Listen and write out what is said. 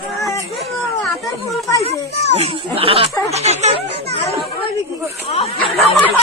হাতের ফুল পাইছে।